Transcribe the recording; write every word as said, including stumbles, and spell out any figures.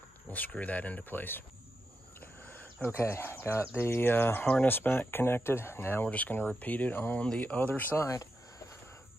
We'll screw that into place. Okay, got the uh, harness back connected. Now we're just gonna repeat it on the other side.